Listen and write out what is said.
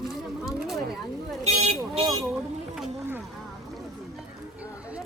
അങ്ങ് വരെ.